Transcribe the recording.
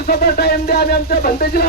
दिवसाचा टाइम द्या, आम्ही आमच्या भंतेजीला.